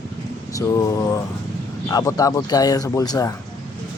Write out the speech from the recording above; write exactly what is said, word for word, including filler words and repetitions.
So, abot-abot kaya sa bulsa.